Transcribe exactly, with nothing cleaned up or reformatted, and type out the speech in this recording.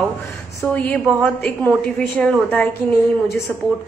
सो, ये बहुत एक मोटिवेशनल होता है कि नहीं मुझे सपोर्ट।